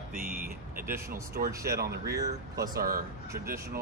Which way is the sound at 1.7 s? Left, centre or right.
Right.